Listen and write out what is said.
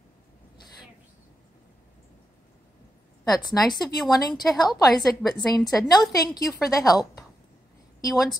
That's nice of you wanting to help, Isaac, but Zane said, no thank you for the help. He wants